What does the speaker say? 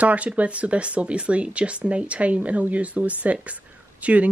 Started with, so this is obviously just nighttime, and I'll use those 6 during